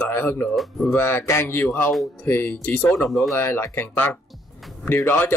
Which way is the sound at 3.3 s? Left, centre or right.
Left.